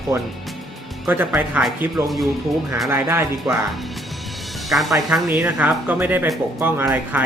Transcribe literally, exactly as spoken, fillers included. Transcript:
คน ก็จะไปถ่ายคลิปลง YouTube หารายได้ดีกว่า การไปครั้งนี้นะครับก็ไม่ได้ไปปกป้องอะไรใคร